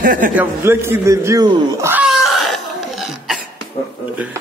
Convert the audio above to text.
You're blocking the view.